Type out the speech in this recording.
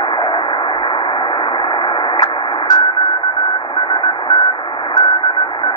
(no speech)